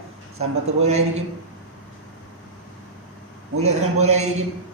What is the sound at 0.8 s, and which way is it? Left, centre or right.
Speech, centre.